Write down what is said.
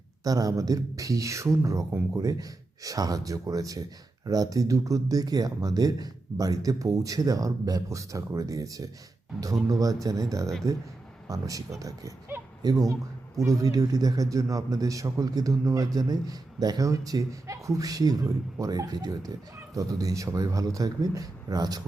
তারা আমাদের ভীষণ রকম করে সাহায্য করেছে। রাত্রি 2টোর দিকে আমাদের বাড়িতে পৌঁছে দেওয়ার ব্যবস্থা করে দিয়েছে। ধন্যবাদ জানাই দাদাদের মানসিকতাকে। এবং পুরো ভিডিওটি দেখার জন্য আপনাদের সকলকে ধন্যবাদ জানাই। দেখা হচ্ছে খুব শীঘ্রই পরের ভিডিওতে। ততদিন সবাই ভালো থাকবেন। রাজকোট।